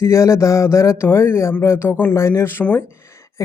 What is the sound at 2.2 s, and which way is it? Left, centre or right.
Speech, left.